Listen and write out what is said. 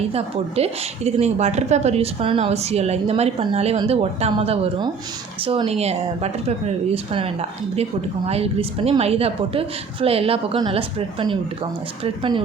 மைதா போட்டு, இதுக்கு நீங்கள் butter paper use பண்ணணும்னு அவசியம் இல்லை. இந்த மாதிரி பண்ணாலே வந்து ஒட்டாமல் தான் வரும். ஸோ நீங்கள் butter paper use பண்ண வேண்டாம், இப்படியே போட்டுக்கோங்க. ஆயில் க்ரீஸ் பண்ணி மைதா போட்டு ஃபுல்லாக எல்லா பக்கம் நல்லா ஸ்ப்ரெட் பண்ணி விட்டுக்கோங்க. ஸ்ப்ரெட் பண்ணி.